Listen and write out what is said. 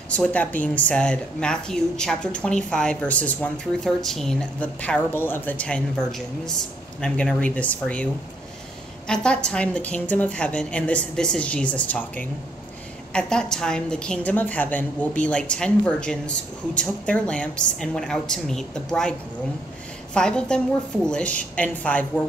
So with that being said, Matthew chapter 25, verses 1 through 13, the parable of the 10 virgins. And I'm going to read this for you. At that time, the kingdom of heaven, and this is Jesus talking. At that time, the kingdom of heaven will be like 10 virgins who took their lamps and went out to meet the bridegroom. 5 of them were foolish, and 5 were